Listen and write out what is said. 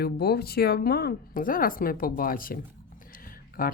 Любов чи обман? Зараз ми побачимо.